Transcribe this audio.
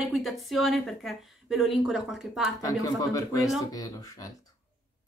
Equitazione, perché ve lo linko da qualche parte, abbiamo fatto anche un po' per quello. Questo che l'ho scelto.